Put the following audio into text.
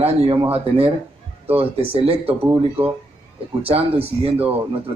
Año íbamos a tener todo este selecto público escuchando y siguiendo nuestro